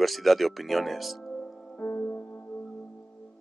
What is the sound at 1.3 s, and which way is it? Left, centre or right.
Music, centre.